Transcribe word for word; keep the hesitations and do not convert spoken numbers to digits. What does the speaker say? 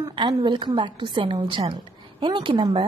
And welcome back to Senovi channel. இன்றைக்கி நம்ம